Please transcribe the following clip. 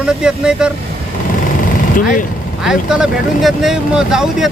देत नाही तर तुम्ही आयुक्ताला भेटून देत नाही, मग जाऊ देत.